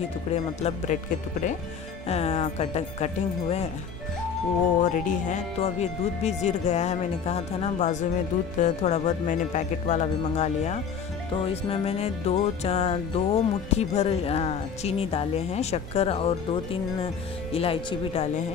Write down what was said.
टुकड़े मतलब ब्रेड के टुकड़े कटिंग हुए, वो रेडी है। तो अब ये दूध भी ज़िर गया है, मैंने कहा था ना बाजू में दूध थोड़ा बहुत मैंने पैकेट वाला भी मंगा लिया। तो इसमें मैंने दो मुट्ठी भर चीनी डाले हैं, शक्कर, और 2-3 इलायची भी डाले हैं।